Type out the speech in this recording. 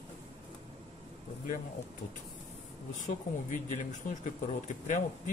Проблема отут. В високому відділі міжшлуночкової перегородки прямо під.